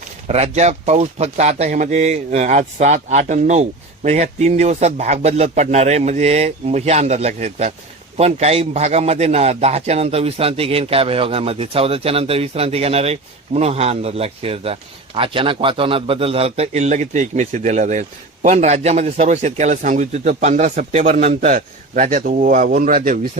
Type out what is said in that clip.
राज्यात पाऊस फक्त आता ह्यामध्ये आज 7, 8 आणि 9 म्हणजे ह्या 3 दिवसात भाग बदलत पडणार आहे, म्हणजे हे अंदाज लक्षात येतात. पण काही भागामध्ये ना 10च्या नंतर विश्रांती घेईन, काय भागामध्ये 14च्या नंतर विश्रांती घेणार आहे, म्हणून हा अंदाज लक्षात येतात. अचानक वातावरणात बदल झाला तर लगेच एक मेसेज दिला जाईल. पण राज्यामध्ये सर्व शेतकऱ्याला सांगू इच्छितो, 15 सप्टेंबर नंतर राज्यात वरुण राज्य विश्रांती.